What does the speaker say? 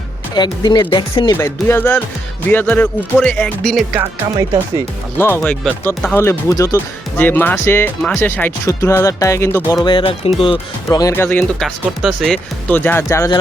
একদিনে দেখছেন নি ভাই, 2000-এর উপরে একদিনে কামাইতাছে। আল্লাহু আকবার। তো তাহলে বুঝো তো যে মাসে মাসে 60-70 হাজার টাকা কিন্তু বড় ভাইয়েরা কিন্তু রঙের কাজে কিন্তু কাজ করতেছে। তো যারা যারা।